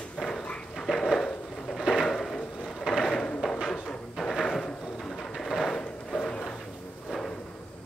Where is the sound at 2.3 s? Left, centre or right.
Left.